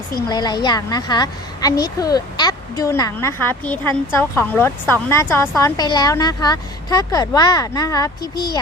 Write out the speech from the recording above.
สิ่งหลาย ๆ อย่างนะคะ อันนี้คือแอปดูหนังนะคะ พี่ท่านเจ้าของรถ 2 หน้าจอซ้อนไปแล้วนะคะ ถ้าเกิดว่านะคะพี่ๆ